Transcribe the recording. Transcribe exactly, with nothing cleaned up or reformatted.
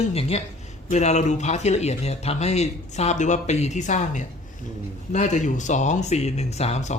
อย่างเงี้ยเวลาเราดูพระที่ละเอียดเนี่ยทำให้ทราบได้ว่าปีที่สร้างเนี่ย น่าจะอยู่สองสี่หนึ่งสาม